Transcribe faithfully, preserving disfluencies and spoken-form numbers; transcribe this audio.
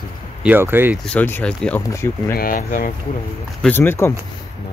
Ja, okay, das sollte ich halt auch nicht jucken, ne? Ja, sag mal Bruder. Willst du mitkommen?